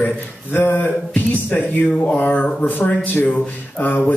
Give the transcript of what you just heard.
The piece that you are referring to was.